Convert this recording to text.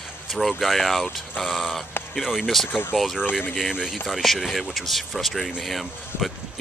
Throw a guy out. You know, he missed a couple balls early in the game that he thought he should have hit, which was frustrating to him. But,